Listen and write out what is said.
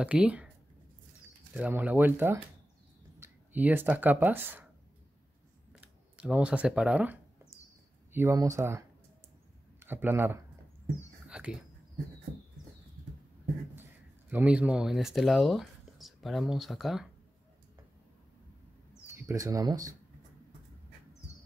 Aquí le damos la vuelta y estas capas las vamos a separar y vamos a aplanar aquí. Lo mismo en este lado, separamos acá y presionamos.